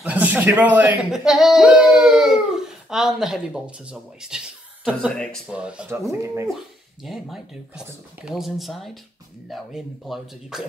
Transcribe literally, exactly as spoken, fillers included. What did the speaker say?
Let's keep rolling. Hey! And the heavy bolters are wasted. Does it explode? I don't think it makes... Yeah, it might do, because the girl's inside. No, it implodes.